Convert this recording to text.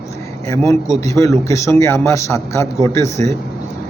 এমন কতিপয় লোকের সঙ্গে আমার সাক্ষাৎ ঘটেছে।